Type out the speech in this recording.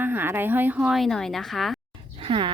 หาอะไรห้อยๆหน่อยนะคะ หา